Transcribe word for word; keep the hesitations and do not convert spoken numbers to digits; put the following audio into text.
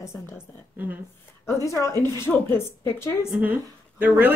S M does that. Mm-hmm. Oh, these are all individual pictures? Mm-hmm. They're really